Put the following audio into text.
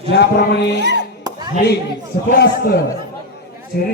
ज्याप्रमाणे हरिण सफळ असतं शरीर.